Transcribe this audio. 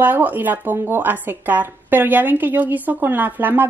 Hago y la pongo a secar. Pero ya ven que yo guiso con la flama.